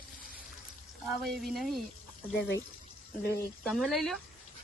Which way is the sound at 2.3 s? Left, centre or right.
Left.